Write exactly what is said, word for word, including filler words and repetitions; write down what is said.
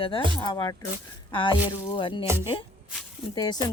కదా, ఆ వాటర్, ఆ ఎరువు అన్నీ అండి. ఇంత వేసాం.